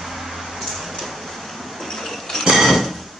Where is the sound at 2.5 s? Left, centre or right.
Centre.